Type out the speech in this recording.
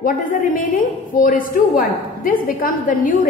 What is the remaining? 4:1. This becomes the new